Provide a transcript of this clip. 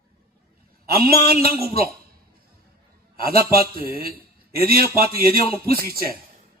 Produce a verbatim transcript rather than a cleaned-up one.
அம்மான்னு தான் கூப்பிடும். அதை பார்த்து எதையோ பார்த்து எதையோ ஒன்று பூசிக்கிச்சேன்.